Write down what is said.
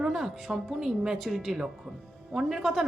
না সম্পূর্ণ ইম্যাচুরিটির লক্ষণ। অন্যের কথা।